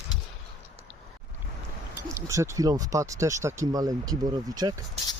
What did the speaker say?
Przed chwilą wpadł też taki maleńki borowiczek.